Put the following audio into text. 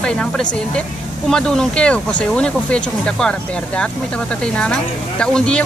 Einan presente ku m'a duna un keho, pasobra e úniko fecha ku mi ta kòrda bèrdat ku mi tabata einan ta un dia.